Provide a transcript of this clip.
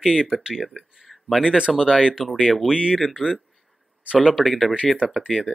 பற்றியது, மனித சமுதாயத்தினுடைய உயிர் என்று சொல்லப்படுகின்ற விஷயத்தை பற்றியது.